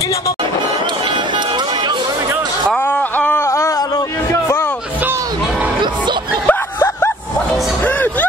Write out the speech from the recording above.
Where we going? Where we going? I don't. Bro.